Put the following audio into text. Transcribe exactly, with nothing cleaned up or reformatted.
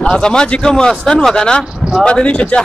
زما چې کوم ستن وه که نه، پته نشته.